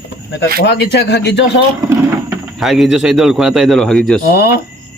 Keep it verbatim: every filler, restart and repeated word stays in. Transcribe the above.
Nakakuha gid siya hagijos oh. Hagi Diyos idol, kuha na to idol, Hagi Diyos. Oh.